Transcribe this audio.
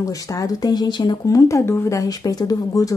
Gostado. Tem gente ainda com muita dúvida a respeito do Good.